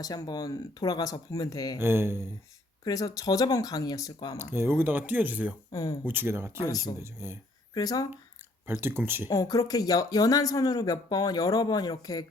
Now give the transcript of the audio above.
다시 한번 돌아가서 보면 돼. 예. 그래서 저저번 강의였을 거야, 아마. 예, 여기다가 띄워주세요. 어. 우측에다가 띄워주시면 알았어. 되죠. 예. 그래서 발뒤꿈치. 그렇게 연한 선으로 몇 번, 여러 번 이렇게.